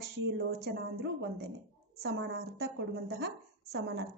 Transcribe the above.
ಲೋಚನ ಅಂದರೂ ಒಂದೇನೆ, ಸಮಾನ ಅರ್ಥ ಕೊಡುವಂತಹ ಸಮಾನಾರ್ಥ.